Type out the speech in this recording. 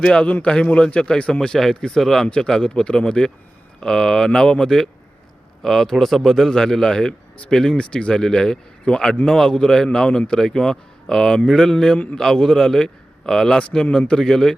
ते अजून काही मुलांच्या काही समस्या आहेत की सर, आमच्या कागदपत्रामध्ये नावामध्ये थोडासा बदल झालेला आहे, स्पेलिंग मिस्टेक झालेली आहे किंवा आडनाव अगोदर आहे, नाव नंतर आहे किंवा मिडल नेम अगोदर आलं आहे, लास्ट नेम नंतर गेलं आहे.